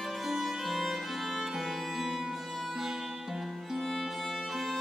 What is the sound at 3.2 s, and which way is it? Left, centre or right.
Music, centre.